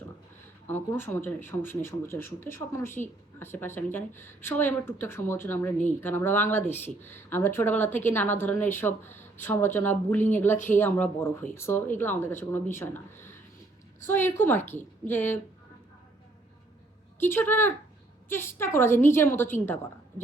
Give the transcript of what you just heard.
আমার কোনো সমস্যা নেই সমালোচনা শুনতে। সব মানুষই আশেপাশে আমি জানি সবাই আমরা টুকটাক সমালোচনা আমরা নেই, কারণ আমরা বাংলাদেশি, আমরা ছোটোবেলা থেকে নানা ধরনের সব সমালোচনা, বুলিং এগুলো খেয়ে আমরা বড় হই। সো এগুলো আমাদের কাছে কোনো বিষয় না। সো এরকম আর কি, যে কিছুটা চেষ্টা করা, যে নিজের মতো চিন্তা করা।